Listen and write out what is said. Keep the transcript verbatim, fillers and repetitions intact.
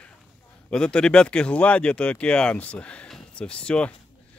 Вот это, ребятки, гладь, это океан все. Це все.